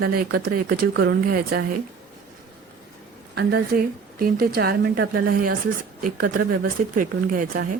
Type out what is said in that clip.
आपल्याला एकत्र एकजीव करून घ्यायचं आहे. अंदाजे 3 ते 4 मिनिट आपल्याला हे असंच एकत्र व्यवस्थित फेटून घ्यायचं आहे.